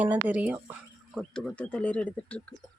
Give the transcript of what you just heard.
என்ன தெரியும், கொத்து கொத்து தளிர் எடுத்துகிட்ருக்கு.